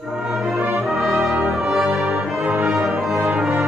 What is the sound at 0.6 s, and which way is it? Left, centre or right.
Brass instrument, right.